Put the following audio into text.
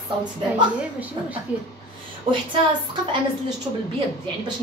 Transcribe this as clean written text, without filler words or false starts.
الصوت دابا. اييه ماشي مشكل. وحتى السقف أنا زلجته بالبيض، يعني باش.